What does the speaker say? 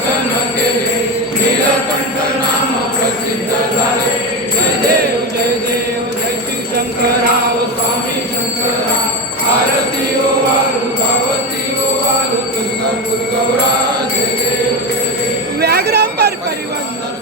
केले, नीलकंठ नाम प्रसिद्ध झाले. जय देव जय देव जय शिव शंकरा ओ स्वामी शंकरा, आरती ओ वालू भावती ओ वालू तुझ गौरा, जय देव जय देव. व्याघ्रांबर परिवंदन.